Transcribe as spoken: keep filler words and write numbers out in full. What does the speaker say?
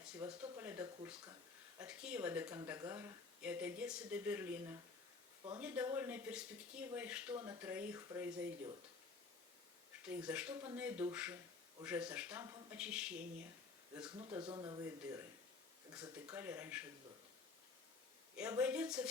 От Севастополя до Курска, от Киева до Кандагара и от Одессы до Берлина, вполне довольные перспективой, что на троих произойдет, что их заштопанные души уже со штампом очищения заткнут озоновые дыры, как затыкали раньше дзот. И обойдется.